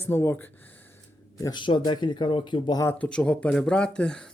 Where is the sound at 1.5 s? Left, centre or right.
Left.